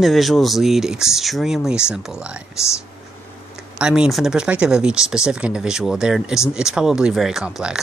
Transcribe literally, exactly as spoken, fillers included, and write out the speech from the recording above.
Individuals lead extremely simple lives. I mean, from the perspective of each specific individual, they're, it's, it's probably very complex.